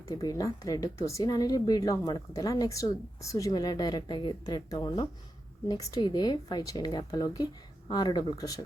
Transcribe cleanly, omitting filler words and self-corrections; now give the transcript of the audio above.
ಮತ್ತು ಬೀಡನ್ನ ಥ್ರೆಡ್ಗೆ ತೋರಿಸಿ. ನಾನಿಲ್ಲಿ ಬೀಡ್ ಲಾಕ್ ಮಾಡ್ಕೋತಿಲ್ಲ. ನೆಕ್ಸ್ಟು ಸೂಜಿ ಮೇಲೆ ಡೈರೆಕ್ಟಾಗಿ ಥ್ರೆಡ್ ತೊಗೊಂಡು ನೆಕ್ಸ್ಟು ಇದೇ 5 ಚೈನ್ ಗ್ಯಾಪಲ್ಲಿ ಹೋಗಿ 6 ಡಬಲ್ ಕ್ರೋಶೆ.